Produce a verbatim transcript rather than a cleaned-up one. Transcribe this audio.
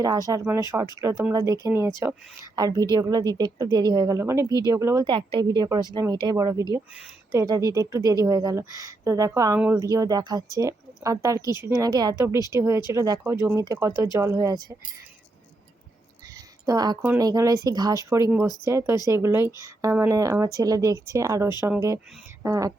আসার মানে শর্টসগুলো তোমরা দেখে নিয়েছো, আর ভিডিওগুলো দিতে একটু দেরি হয়ে গেল। মানে ভিডিওগুলো বলতে একটাই ভিডিও করেছিলাম, এটাই বড় ভিডিও, তো এটা দিতে একটু দেরি হয়ে গেল। তো দেখো আঙুল দিয়েও দেখাচ্ছে। আর তার কিছুদিন আগে এত বৃষ্টি হয়েছিল, দেখো জমিতে কত জল হয়ে আছে। তো এখন এখানে এসে ঘাস ফড়িং বসছে, তো সেগুলোই মানে আমার ছেলে দেখছে, আর ওর সঙ্গে।